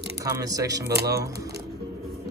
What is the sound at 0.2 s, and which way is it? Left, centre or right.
Speech, centre.